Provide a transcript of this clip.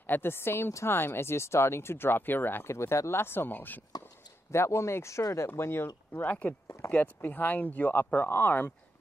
at the same time as you're starting to drop your racket with that lasso motion. That will make sure that when your racket gets behind your upper arm,